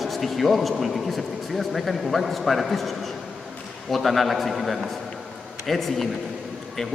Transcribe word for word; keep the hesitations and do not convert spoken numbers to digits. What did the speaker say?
Στοιχειώδους πολιτικής ευτηξίας να είχαν υποβάλει τις παραιτήσεις τους όταν άλλαξε η κυβέρνηση. Έτσι γίνεται.